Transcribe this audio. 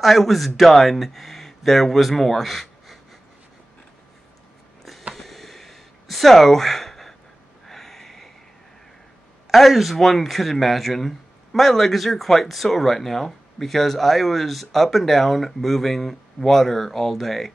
I was done, there was more. So, as one could imagine, my legs are quite sore right now because I was up and down moving water all day.